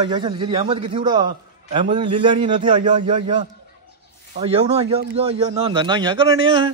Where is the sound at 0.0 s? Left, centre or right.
Centre.